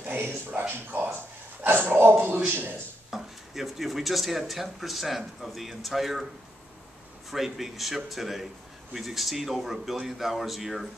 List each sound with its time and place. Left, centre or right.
0.5 s speech: right
1.7 s dog: right
2.1 s a sound: right
3.1 s speech: centre
7.2 s speech: centre